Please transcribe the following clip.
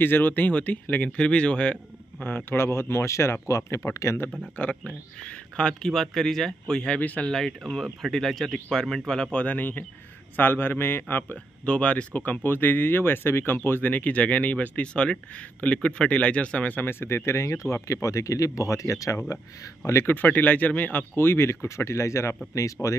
की ज़रूरत नहीं होती, लेकिन फिर भी जो है थोड़ा बहुत मॉइस्चर आपको अपने पॉट के अंदर बनाकर रखना है। खाद की बात करी जाए, कोई heavy sunlight fertiliser requirement वाला पौधा नहीं है। साल भर में आप 2 बार इसको कंपोस्ट दे दीजिए। वैसे भी कंपोस्ट देने की जगह नहीं बचती सॉलिड, तो लिक्विड फर्टिलाइज़र समय समय से देते रहेंगे तो आपके पौधे के लिए बहुत ही अच्छा होगा। और लिक्विड फर्टिलाइज़र में आप कोई भी लिक्विड फर्टिलाइज़र आप अपने इस पौधे